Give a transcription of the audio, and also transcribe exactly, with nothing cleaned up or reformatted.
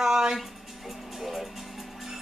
Bye.